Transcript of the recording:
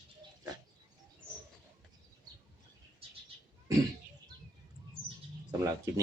นะ สำหรับคลิปนี้